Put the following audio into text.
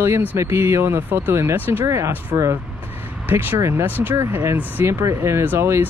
Williams me pidió una foto en Messenger, asked for a picture in Messenger, and siempre, and as always,